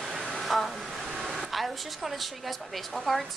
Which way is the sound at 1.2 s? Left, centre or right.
Centre.